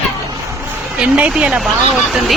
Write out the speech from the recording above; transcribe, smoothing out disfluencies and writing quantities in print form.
ఎండ అయితే ఇలా బాగా కొడుతుంది.